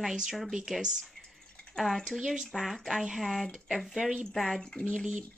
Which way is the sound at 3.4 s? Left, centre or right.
Centre.